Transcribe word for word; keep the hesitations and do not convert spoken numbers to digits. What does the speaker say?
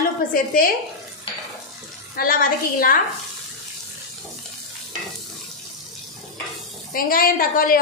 உப்பு சேர்த்து நல்லா வதக்கிக்கலாம். வெங்காயம் தக்காளி.